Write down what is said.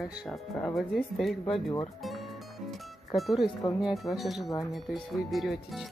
Шапка. А вот здесь стоит бобер, который исполняет ваше желание. То есть вы берете.